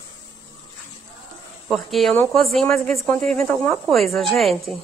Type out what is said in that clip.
Porque eu não cozinho, mas de vez em quando eu invento alguma coisa, gente.